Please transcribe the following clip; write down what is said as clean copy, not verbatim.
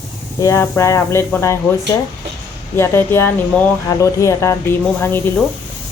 এয়া প্ৰায় আমলেট বনাই হৈছে। ইয়াতে এতিয়া নিমখ, হালধি, এটা ডিমো ভাঙি দিলোঁ।